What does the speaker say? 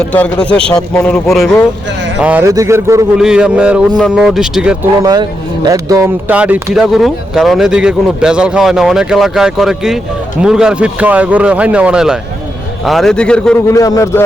Target হচ্ছে 7 মনের উপর হইব। আর এদিকের গরুগুলি আপনার অন্যান্য ডিস্ট্রিক্টের তুলনায় একদম টাড়ি পিড়া গরু, কারণ এদিকে কোনো ভেজাল খাওয়ায় না। অনেক এলাকায় করে কি মুরগার ফিট খাওয়ায়, গরু হয় না বানাইলায়। আর এদিকের গরুগুলি আপনার